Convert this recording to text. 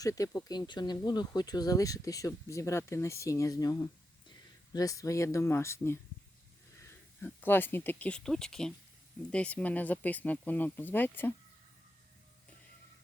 Сушити поки нічого не буду, хочу залишити, щоб зібрати насіння з нього. Вже своє домашнє. Класні такі штучки. Десь в мене записано, як воно зветься.